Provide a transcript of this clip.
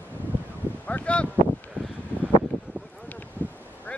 Mark up.